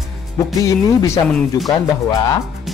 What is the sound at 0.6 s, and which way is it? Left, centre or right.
Speech, centre.